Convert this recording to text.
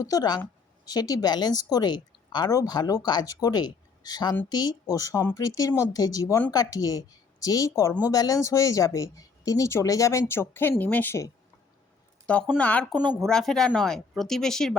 সুতরাং সেটি ব্যালেন্স করে আরও ভালো কাজ করে শান্তি ও সম্প্রীতির মধ্যে জীবন কাটিয়ে যেই কর্ম ব্যালেন্স হয়ে যাবে, তিনি চলে যাবেন চক্ষের নিমেষে। তখন আর কোনো ঘোরাফেরা নয়। প্রতিবেশীর।